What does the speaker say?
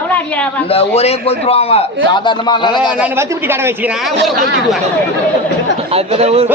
இந்த ஊரே கொளுத்துருவான் அவன். சாதாரணமா நான் வத்துப்பட்டி கடை வச்சுக்கிறேன், ஊரை கொளுத்திடுவேன். அப்பதான்.